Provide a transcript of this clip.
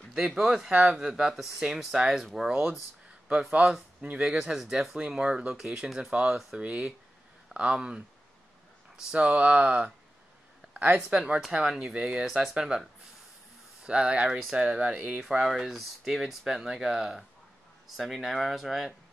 They both have about the same size worlds, but Fallout New Vegas has definitely more locations than Fallout 3. I spent more time on New Vegas. I spent about, like I already said, about 84 hours. David spent like 79 hours, right?